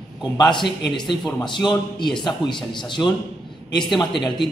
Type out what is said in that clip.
Con base en esta información y esta judicialización, este material